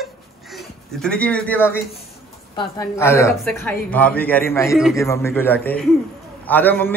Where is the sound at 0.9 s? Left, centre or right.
Centre.